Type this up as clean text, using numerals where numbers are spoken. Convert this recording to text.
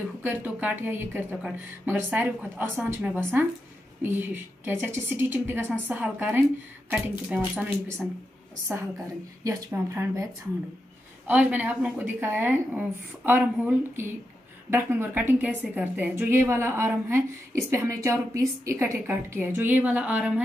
Who करितो cut या यह करितो cut, मगर सारे खुद आसान मे बसान यह हिश, क्या यथ स्टिचिंग त गसान सहल करन, कटिंग त पेवान ژۄنوٕنی पीसन सहल करन, यथ पेवान फ्रंट बैक ژھانڈُن। आज मैंने आप लोगों को दिखाया है आर्म होल की ड्राफ्टिंग और कटिंग कैसे करते हैं। जो ये वाला आर्म है इस पे हमने चारों पीस इकट्ठे कट किया है। जो ये वाला आर्म है।